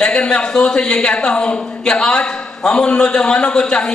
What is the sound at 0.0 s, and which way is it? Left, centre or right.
A man's voice, centre.